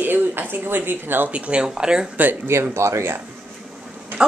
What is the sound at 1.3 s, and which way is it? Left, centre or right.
Speech, right.